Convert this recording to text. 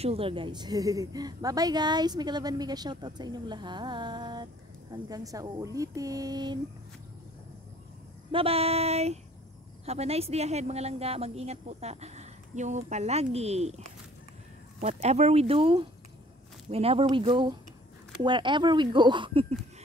Shoulder, guys. Bye-bye, guys. Mega love and mega shoutout sa inyong lahat. Hanggang sa uulitin. Bye-bye! Have a nice day ahead, mga langga. Mag-ingat po tayo palagi. Whatever we do, whenever we go, wherever we go.